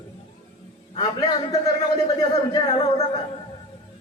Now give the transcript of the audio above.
आपल्या अंतकरणामध्ये कधी असा विचार आला होता का?